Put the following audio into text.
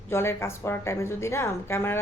জলের কাজ করার টাইমে যদি না ক্যামেরা।